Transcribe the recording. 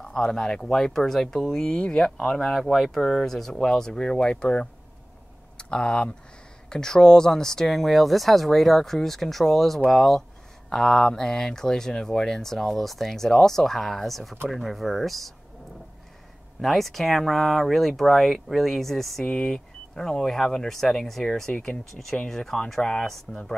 Automatic wipers, I believe. Yep, automatic wipers as well as a rear wiper. Controls on the steering wheel. This has radar cruise control as well, and collision avoidance and all those things. It also has, if we put it in reverse, nice camera, really bright, really easy to see. I don't know what we have under settings here, so you can change the contrast and the